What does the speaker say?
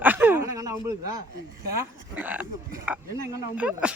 என்ன எங்க அண்ணா வம்புழுக்கிறா? என்ன எங்க அண்ணா வம்புழுக்கிறா?